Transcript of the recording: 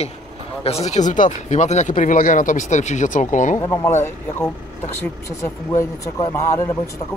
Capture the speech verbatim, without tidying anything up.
Já jsem se chtěl zeptat, vy máte nějaké privilegia na to, abyste tady přijížděl celou kolonu? Nemám, ale jako tak si přece funguje něco jako M H D nebo něco takového.